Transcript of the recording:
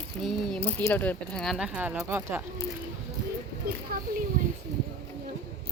นี่เมื่อกี้เราเดินไปทางนั้นนะคะ แล้วก็จะ He probably went in there.